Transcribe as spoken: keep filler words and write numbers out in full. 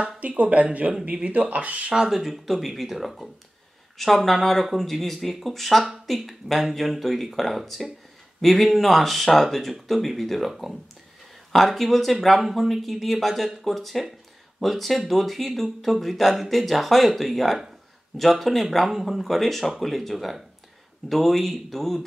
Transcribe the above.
সাত্ত্বিক ব্যঞ্জন বিবিধ আস্বাদযুক্ত বিবিধ রকম, সব নানা রকম জিনিস দিয়ে খুব সাত্ত্বিক ব্যঞ্জন তৈরি করা হচ্ছে, বিভিন্ন আস্বাদযুক্ত বিবিধ রকম। আর কি বলছে, ব্রাহ্মণ কি দিয়ে বাজার করছে? বলছে দধি দুগ্ধ ঘৃতাদিতে যাহায় তৈয়ার, যথনে ব্রাহ্মণ করে সকলে জোগাড়। দই, দুধ।